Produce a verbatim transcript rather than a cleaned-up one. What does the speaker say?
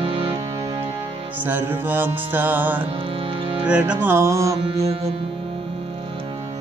Sarvangstan Pranamamyaham.